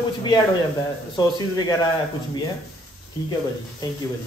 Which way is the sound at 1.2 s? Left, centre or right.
Centre.